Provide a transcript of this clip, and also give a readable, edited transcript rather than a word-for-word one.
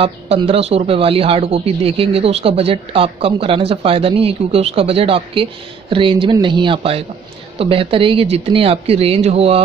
आप 1500 रुपये वाली हार्ड कॉपी देखेंगे तो उसका बजट आप कम कराने से फ़ायदा नहीं है, क्योंकि उसका बजट आपके रेंज में नहीं आ पाएगा। तो बेहतर है कि जितनी आपकी रेंज हो।